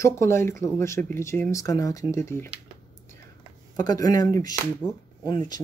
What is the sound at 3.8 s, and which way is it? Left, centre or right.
Speech, centre.